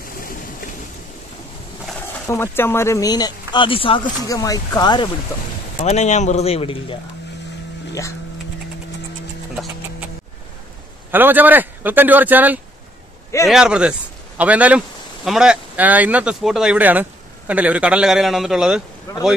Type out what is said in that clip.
മച്ചന്മാരെ, മീനെ അതിസാഹസികമായി കാര പിടുത്തം. അവനെ ഞാൻ വെറുതെ വിടില്ല. ഹലോ മച്ചന്മാരെ, welcome to our channel AR Brothers. അപ്പൊ എന്തായാലും നമ്മുടെ ഇന്നത്തെ സ്പോട്ട് ഇവിടെയാണ്. കണ്ടില്ലേ, ഒരു കടലിലെ കരയിലാണ് വന്നിട്ടുള്ളത്. അപ്പോൾ